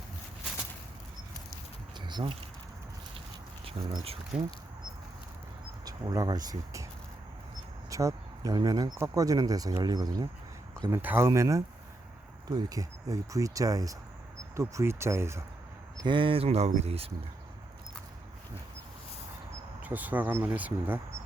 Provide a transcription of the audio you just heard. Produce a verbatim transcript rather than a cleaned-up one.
밑에서 잘라주고 올라갈 수 있게. 첫 열매는 꺾어지는 데서 열리거든요. 그러면 다음에는 또 이렇게 여기 V자에서 또 V자에서 계속 나오게 되어 있습니다. 첫 수확 한번 했습니다.